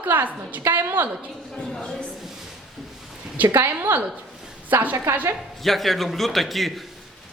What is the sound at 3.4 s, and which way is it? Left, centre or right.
A woman's voice, right.